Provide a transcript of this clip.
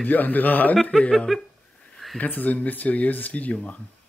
Die andere Hand her. Dann kannst du so ein mysteriöses Video machen.